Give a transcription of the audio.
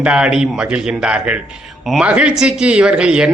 கொண்டாடி மகிழ்கின்றார்கள். மகிழ்ச்சிக்கு இவர்கள் என்ன